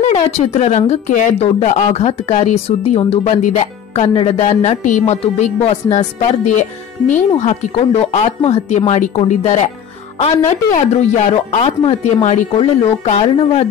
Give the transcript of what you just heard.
ಕನ್ನಡ ಚಿತ್ರರಂಗಕ್ಕೆ ದೊಡ್ಡ ಆಘಾತಕಾರಿ ಸುದ್ದಿಯೊಂದು ಬಂದಿದೆ. ಕನ್ನಡದ ನಟಿ ಮತ್ತು ಬಿಗ್ ಬಾಸ್ನ ಸ್ಪರ್ಧಿ ನೇಣು ಹಾಕಿಕೊಂಡು ಆತ್ಮಹತ್ಯೆ ಮಾಡಿಕೊಂಡಿದ್ದಾರೆ. ಆ ನಟಿಯಾದ್ರೂ ಯಾರೋ ಆತ್ಮಹತ್ಯೆ ಮಾಡಿಕೊಳ್ಳಲು ಕಾರಣವಾದ.